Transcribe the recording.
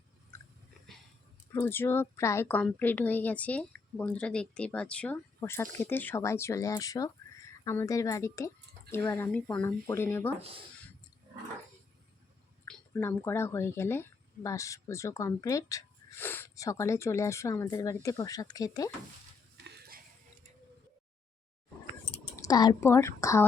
পুজো প্রায় কমপ্লিট হয়ে গেছে বন্ধুরা, দেখতেই পাচ্ছ। প্রসাদ খেতে সবাই চলে আসো আমাদের বাড়িতে। এবার আমি প্রণাম করে নেব। প্রণাম করা হয়ে গেলে বাস, পুজো কমপ্লিট। সকালে চলে আসো আমাদের বাড়িতে প্রসাদ খেতে। তারপর খাওয়া।